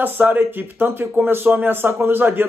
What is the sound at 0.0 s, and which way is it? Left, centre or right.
Speech, right.